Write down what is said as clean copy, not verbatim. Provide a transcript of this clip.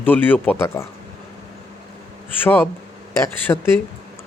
দলীয় পতাকা সব একসাথে।